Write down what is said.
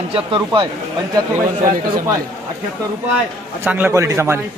75 रुपये, 75 रुपये, 76 रुपये, 78 रुपये. चांगल्या क्वालिटीचा माल आहे.